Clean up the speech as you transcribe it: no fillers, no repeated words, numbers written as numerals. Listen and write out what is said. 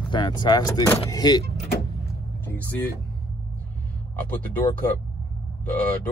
Fantastic hit. Can you see it? I put the door